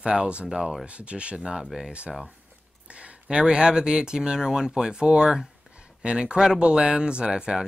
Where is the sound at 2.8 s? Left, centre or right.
Right.